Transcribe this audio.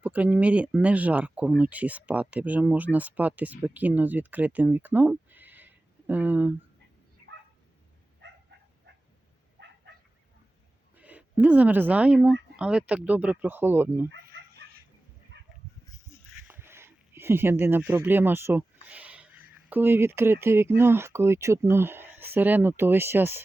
По крайній мірі, не жарко вночі спати. Вже можна спати спокійно з відкритим вікном. Не замерзаємо, але так добре прохолодно. Єдина проблема, що коли відкрите вікно, коли чутно сирену, то весь час.